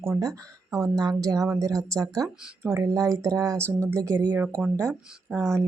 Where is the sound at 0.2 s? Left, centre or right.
Right.